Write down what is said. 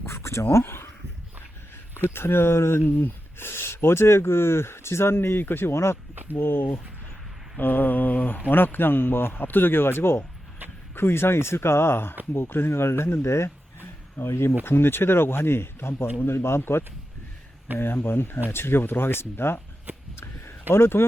그렇군요. 그렇다면은 어제 그 지산리 것이 워낙 그냥 뭐 압도적이어 가지고 그 이상이 있을까 뭐 그런 생각을 했는데 이게 뭐 국내 최대라고 하니 또 한번 오늘 마음껏 한번 즐겨보도록 하겠습니다. 어느 동영.